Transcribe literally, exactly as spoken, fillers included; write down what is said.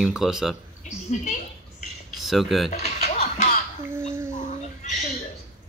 Close up. So good.